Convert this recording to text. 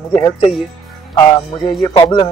मुझे हेल्प चाहिए, मुझे ये प्रॉब्लम है।